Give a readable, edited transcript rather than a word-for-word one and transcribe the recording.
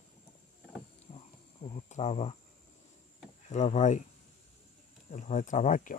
Eu vou travar. Ela vai travar aqui, ó.